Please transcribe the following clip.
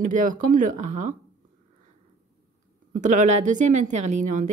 نبداوه comme le A، نطلعوا la deuxième interligne.